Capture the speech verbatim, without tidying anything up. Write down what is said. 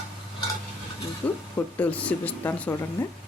మీకు పొట్టు చూపిస్తాను చూడండి.